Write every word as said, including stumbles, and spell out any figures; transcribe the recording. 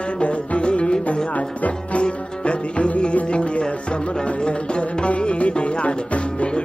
ناديلي عالدكي، هات إيدك يا سمرة يا جميلي على.